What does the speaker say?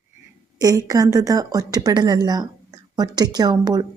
ഏകാന്തത ഒറ്റപ്പെടലല്ല, ഒറ്റയ്ക്കാവുമ്പോൾ.